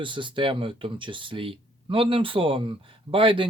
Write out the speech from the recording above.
Системою в тому числі. Ну, одним словом, Байден.